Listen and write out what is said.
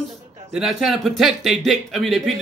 They're not trying to protect their dick. I mean, their penis.